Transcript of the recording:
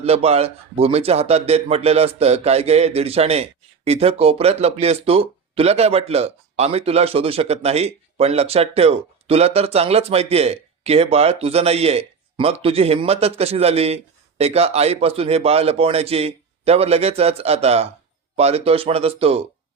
बाळ भूमीच्या हातात देत म्हटलेलं असतं, काय गे दीडशाणे, इथं कोपऱ्यात लपली असतो, तुला काय वाटलं आम्ही तुला शोधू शकत नाही? पण लक्षात ठेव, तुला तर चांगलंच माहिती आहे की हे बाळ तुझं नाहीये, मग तुझी हिंमतच कशी झाली एका आईपासून हे बाळ लपवण्याची? त्यावर लगेचच आता पारितोष म्हणत असतो.